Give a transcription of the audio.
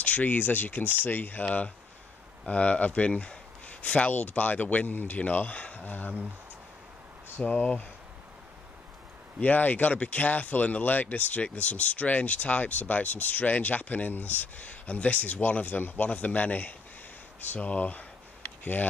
Trees, as you can see, have been felled by the wind, you know. So, yeah, you got to be careful in the Lake District. There's some strange types about, some strange happenings, and this is one of them, one of the many. So, yeah.